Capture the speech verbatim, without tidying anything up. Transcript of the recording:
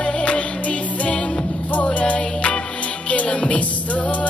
Dicen por ahí que la han visto.